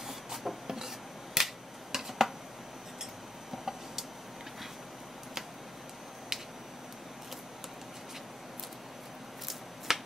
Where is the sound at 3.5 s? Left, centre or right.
Centre.